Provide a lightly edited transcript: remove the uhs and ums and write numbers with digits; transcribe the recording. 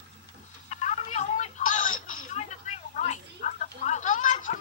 I'm the only pilot who's doing the thing right. I'm the pilot. How much?